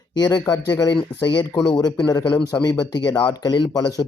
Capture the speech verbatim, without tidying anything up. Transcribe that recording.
இரு கட்சிகளின் செயற்குழு உறுப்பினர்களும் சமீபத்திய நாட்களில் பல.